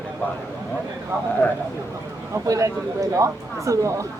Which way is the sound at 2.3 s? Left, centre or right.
Right.